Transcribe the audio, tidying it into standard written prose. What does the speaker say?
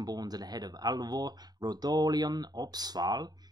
Born to the head of Alvor Rodolion Opsval.